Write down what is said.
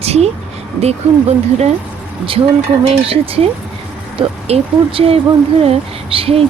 দেখুন বন্ধুরা, ঝোল কমে এসেছে। তো এ পর্যায়ে বন্ধুরা সেই